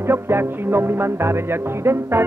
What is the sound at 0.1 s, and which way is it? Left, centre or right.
Music, right.